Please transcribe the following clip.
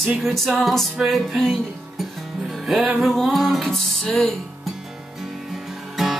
Secrets all spray painted where everyone could see.